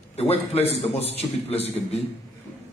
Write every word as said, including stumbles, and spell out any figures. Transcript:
The workplace is the most stupid place you can be.